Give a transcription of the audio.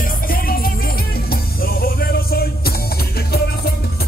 Sonero soy y de corazón.